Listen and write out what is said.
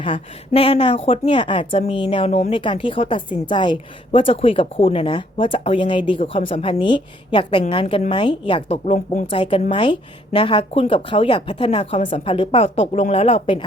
นะคะในอนาคตเนี่ยอาจจะมีแนวโน้มในการที่เขาตัดสินใจ ว่าจะคุยกับคุณนะว่าจะเอายังไงดีกับความสัมพันธ์นี้ อยากแต่งงานกันไหมอยากตกลงปรงใจกันไหมนะคะ คุณกับเขาอยากพัฒนาความสัมพันธ์หรือเปล่าตกลงแล้วเราเป็น